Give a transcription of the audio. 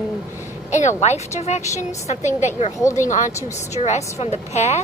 In a life direction, something that you're holding on to, stress from the past.